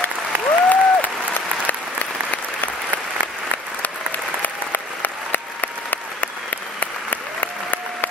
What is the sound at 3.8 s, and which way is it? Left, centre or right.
Applause, left.